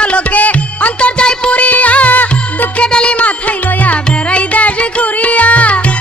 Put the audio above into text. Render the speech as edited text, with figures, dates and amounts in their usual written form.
লোকে অন্তর যায় পুরিয়া, দুঃখে ডালি মাথায় লইয়া বেড়াই দেশ ঘুরিয়া।